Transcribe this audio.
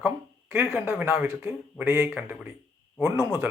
கீழ்கண்ட வினாவிற்கு விடையை கண்டுபிடி. 1 முதல்.